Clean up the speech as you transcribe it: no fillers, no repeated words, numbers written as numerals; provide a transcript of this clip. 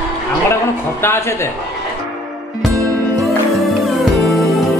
ଆମର কোনো খতা আছে তে।